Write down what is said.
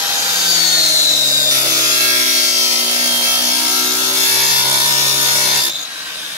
(no speech)